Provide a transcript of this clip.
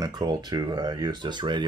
Of cool to use this radio.